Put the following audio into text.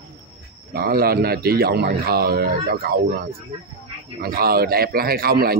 Đó, lên chỉ dọn bàn thờ cho cậu nè. Bàn thờ đẹp là hay không là.